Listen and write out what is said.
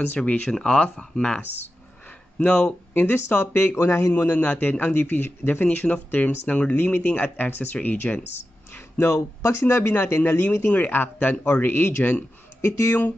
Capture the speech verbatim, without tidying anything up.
Conservation of mass. Now, in this topic, unahin muna natin ang defi- definition of terms ng limiting at excess reagents. Now, pag sinabi natin na limiting reactant or reagent, ito yung